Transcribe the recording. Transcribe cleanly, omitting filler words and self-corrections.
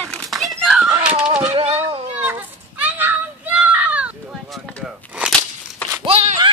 No! Oh, no! And I'll go! 2, 1, go. What?